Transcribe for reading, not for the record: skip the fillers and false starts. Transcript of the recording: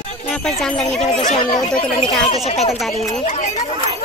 यहाँ पर जाम लगने की वजह से हम लोग 2 किलोमीटर आगे से पैदल जा रहे हैं।